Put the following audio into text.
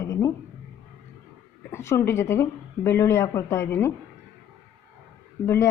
ಇದ್ದೀನಿ. ಶುಂಠಿ ಜೊತೆಗೆ ಬೆಳ್ಳುಳ್ಳಿ ಹಾಕ್ಕೊಳ್ತಾ ಇದ್ದೀನಿ. ಬೆಳ್ಳುಳ್ಳಿ.